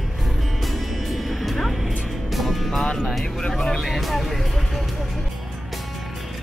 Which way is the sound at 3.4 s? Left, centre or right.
Centre.